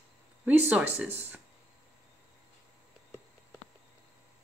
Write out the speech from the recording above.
Resources.